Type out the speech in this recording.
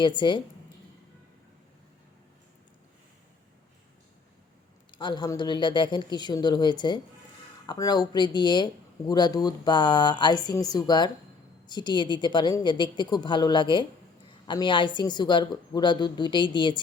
গিয়েছে। আলহামদুলিল্লাহ, দেখেন কি সুন্দর হয়েছে। আপনারা উপরে দিয়ে গুঁড়া দুধ বা আইসিং সুগার ছিটিয়ে দিতে পারেন, যে দেখতে খুব ভালো লাগে। আমি আইসিং সুগার, গুঁড়া দুধ দুইটাই দিয়েছি।